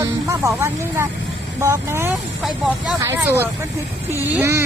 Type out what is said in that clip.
มาบอกว่านี่นะบอกแน่ไปบอกเจ้า ขายสูตร มันผิดผี